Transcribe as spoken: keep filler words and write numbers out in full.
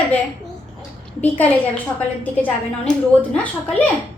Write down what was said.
যাবে? বিকালে যাবে, সকালের দিকে যাবে না, অনেক রোদ না সকালে।